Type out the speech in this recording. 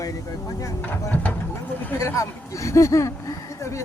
นี่ก็พอยังยังบ่มีเวลามากิน